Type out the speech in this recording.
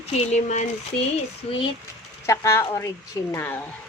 Chilimansi, sweet, tsaka original.